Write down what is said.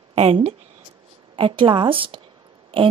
And at last